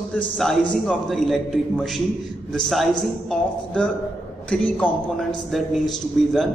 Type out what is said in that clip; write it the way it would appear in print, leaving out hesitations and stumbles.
The sizing of the electric machine, the sizing of the three components that needs to be done.